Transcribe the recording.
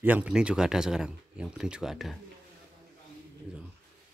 Yang bening juga ada sekarang, yang bening juga ada. Gitu.